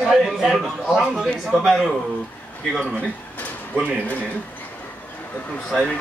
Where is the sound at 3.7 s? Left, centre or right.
Centre.